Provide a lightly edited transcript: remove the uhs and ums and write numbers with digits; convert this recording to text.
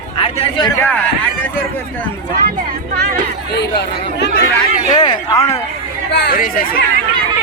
அடுத்த வருஷம் வரப்ப. ஏ அவனு. ஒரே சைஸ்.